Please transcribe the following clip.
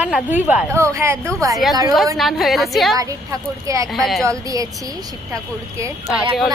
না, দুইবার। ও হ্যাঁ, দুবার। শ্রেয়া দুবার স্নান হয়ে গেছে। আমি বাড়ির ঠাকুরকে একবার জল দিয়েছি, শিব ঠাকুরকে। আগে। এখন।